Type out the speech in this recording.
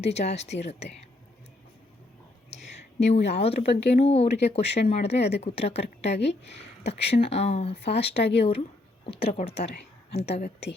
ಜಾಸ್ತಿ ಇರುತ್ತೆ. ನೀವು ಯಾವುದ್ರ ಬಗ್ಗೆನೂ ಅವರಿಗೆ ಕ್ವಶನ್ ಮಾಡಿದ್ರೆ ಅದಕ್ಕೆ ಉತ್ತರ ಕರೆಕ್ಟಾಗಿ ತಕ್ಷಣ ಫಾಸ್ಟಾಗಿ ಅವರು ಉತ್ತರ ಕೊಡ್ತಾರೆ ಅಂಥ ವ್ಯಕ್ತಿ.